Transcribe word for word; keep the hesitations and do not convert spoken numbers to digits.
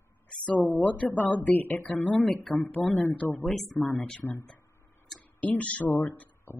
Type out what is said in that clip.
So what about the economic component of waste management? In short,